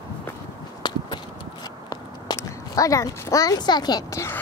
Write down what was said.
Hold on 1 second.